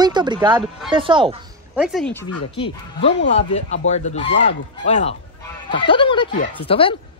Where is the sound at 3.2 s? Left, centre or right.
Centre.